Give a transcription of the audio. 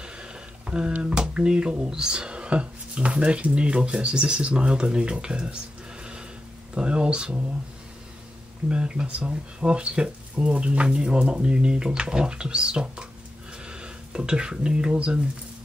Needles. I'm making needle cases. This is my other needle case that I also made myself. I'll have to get a load of new needles, well, not new needles, but I'll have to stock, put different needles in.